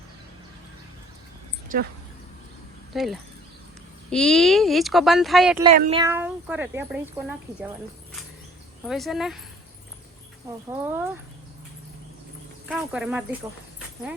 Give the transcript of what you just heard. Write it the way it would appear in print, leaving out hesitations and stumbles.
જો, જોઈ લે, ઈ હિંચકો બંધ થાય એટલે મ્યાઉ કરે, તે આપણે હિંચકો નાખી જવાનો. હવે છે ને, ઓહો, કામ કરે માર દીકો, હે?